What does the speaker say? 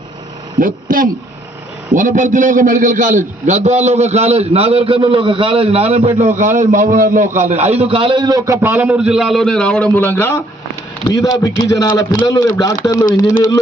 మొత్తం వనపర్తిలో ఒక medical college, గద్వాల్లో ఒక కాలేజ్, నాగర్ కర్నూలులో ఒక కాలేజ్, నారాయణపేటలో ఒక కాలేజ్, మహబూబ్నగర్లో ఒక కాలేజ్, 5 కాలేజీలు ఒక్క పాలమూరు జిల్లాలోనే రావడం మూలంగా బీదా బిక్కి జనాల పిల్లలు రేపు డాక్టర్లు, ఇంజనీర్లు.